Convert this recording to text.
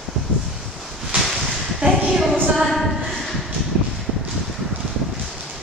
Thank you, Busan.